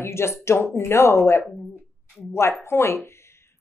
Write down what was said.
You just don't know at what point.